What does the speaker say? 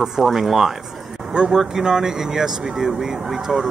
Performing live? We're working on it, and yes, we do. We totally.